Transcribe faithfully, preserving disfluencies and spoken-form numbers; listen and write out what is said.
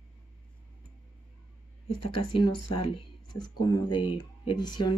Esta casi no sale. Esta es como de edición.